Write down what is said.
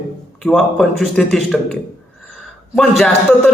किंवा 25 ते 30%, पण जास्त तर.